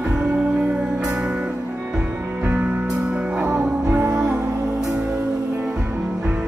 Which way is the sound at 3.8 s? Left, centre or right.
Right.